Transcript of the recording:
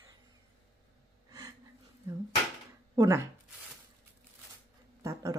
พู้นน่ะ ตัดเอาด